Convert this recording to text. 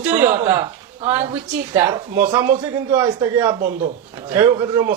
বুঝছো নি ব্যাপারটা? অয়, বুঝছি। আর মশামশি কিন্তু আইজ থাকি আর বন্ধ। কেউ কেউরে।